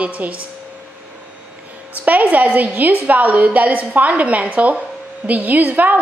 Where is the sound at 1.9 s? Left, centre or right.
Right.